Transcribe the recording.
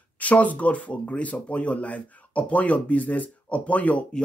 Trust God for grace upon your life, upon your business, upon your